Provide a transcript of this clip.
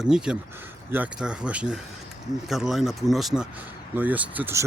Jak ta właśnie Karolina Północna, no jest troszeczkę.